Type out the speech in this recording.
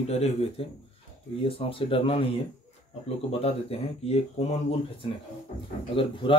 डरे हुए थे, तो ये सांप से डरना नहीं है। आप लोग को बता देते हैं कि ये common wolf snake है। अगर भूरा।